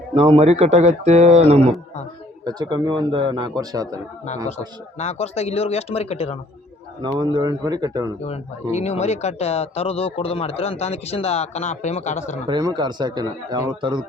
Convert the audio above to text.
ನಾವು ಮರಿ ಕಟ್ಟಾಗತ್ತೆ ನಮ್ಮ ಹೆಚ್ಚು ಕಮ್ಮಿ ಒಂದು 4 ವರ್ಷ ಆತರಿ. 4 ವರ್ಷ. 4 ವರ್ಷದಾಗ ಇಲ್ಲಿವರೆಗೂ ಎಷ್ಟು ಮರಿ ಕಟ್ಟಿರಣ್ಣ? ನಾವೊಂದು 7-8 ಮರಿ ಕಟ್ಟೇವಣ್ಣ. 7-8 ಮರಿ. ಈಗ ನೀವು ಮರಿ ಕಟ್ಟ ತರೋದು ಕೊಡೋದು ಮಾಡ್ತೀರ ಅಂತ ಅಂದ ಕಿಶಿಂದ ಕನ ಪ್ರೇಮಕ್ಕೆ ಆಡಿಸ್ತೀರ? ಪ್ರೇಮಕ್ಕೆ ಆರ್ಸಾಕೆನ ಯಾವ ತರದು.